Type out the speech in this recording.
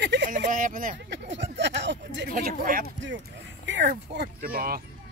I know what happened there. What the hell did we Bunch of crap. Do? Here, pour. Good ball.